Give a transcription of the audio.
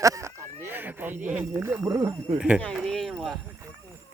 ใหญ่ดียังวะ